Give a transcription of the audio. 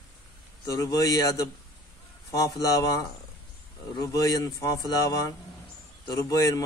تہٕ رُبٲیی ادب فانفلاوان، رُبٲیَن فانفلاوان تہٕ رُبٲیَن۔